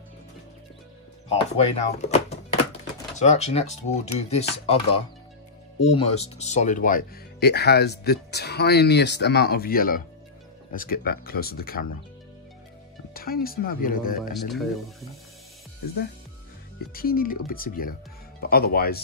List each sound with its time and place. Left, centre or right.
1.3 s speech: left
13.1 s speech: left
14.3 s speech: centre
16.9 s speech: left